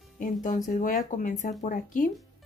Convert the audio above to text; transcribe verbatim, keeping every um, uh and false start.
Entonces voy a comenzar por aquí.